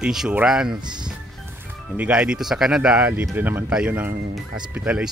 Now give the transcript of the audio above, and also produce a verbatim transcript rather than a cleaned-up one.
Insurance. Hindi gaya dito sa Canada, libre naman tayo ng hospitalization.